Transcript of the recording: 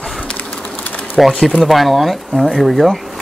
While keeping the vinyl on it. All right, here we go.